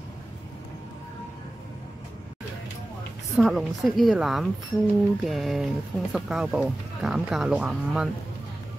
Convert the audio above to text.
薩隆色呢隻冷敷嘅風濕膠布減價65蚊。